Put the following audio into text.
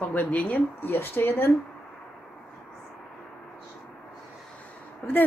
Pogłębieniem. Jeszcze jeden. Wdech.